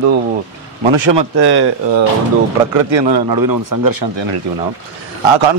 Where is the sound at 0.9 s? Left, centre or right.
Right.